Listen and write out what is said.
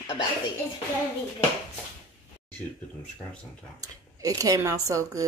about that. It's gonna be good. You should put them scrimps on top. It came out so good.